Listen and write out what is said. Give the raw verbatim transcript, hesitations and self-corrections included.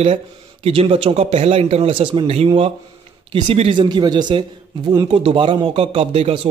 है कि जिन बच्चों का पहला इंटरनल असेसमेंट नहीं हुआ किसी भी रीज़न की वजह से, वो उनको दोबारा मौका कब देगा। सो।